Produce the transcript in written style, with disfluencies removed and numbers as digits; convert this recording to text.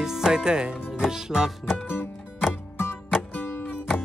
זייט ער געשלאפן.